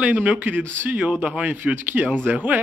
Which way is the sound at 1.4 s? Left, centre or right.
Right.